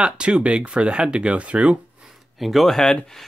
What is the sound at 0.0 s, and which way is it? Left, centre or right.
Speech, right.